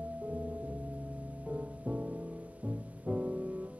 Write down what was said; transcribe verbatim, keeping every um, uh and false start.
(no speech)